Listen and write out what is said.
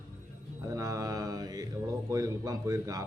அது நான் எவ்வளோ கோயில்களுக்கெலாம் போயிருக்கேன்.